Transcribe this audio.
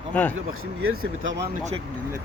Ama güzel bak şimdi yerse bir tabağını çek millet.